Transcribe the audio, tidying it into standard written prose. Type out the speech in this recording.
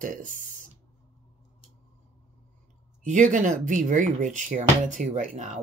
You're going to be very rich here. I'm going to tell you right now.